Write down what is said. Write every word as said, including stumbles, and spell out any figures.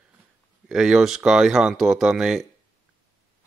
Ei olisikaan ihan tuota niin.